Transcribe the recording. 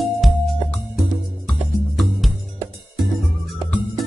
(no speech)